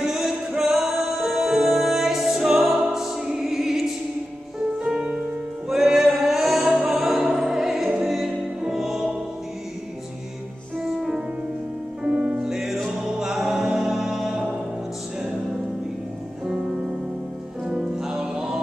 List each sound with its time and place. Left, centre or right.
0.0 s music: centre
5.7 s music: centre
12.0 s music: right
12.4 s music: centre
17.6 s music: centre